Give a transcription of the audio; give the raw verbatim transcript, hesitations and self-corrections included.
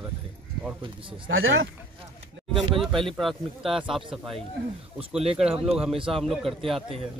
रखें और कुछ विशेष। निगम का जी पहली प्राथमिकता है साफ सफाई, उसको लेकर हम लोग हमेशा हम लोग करते आते हैं।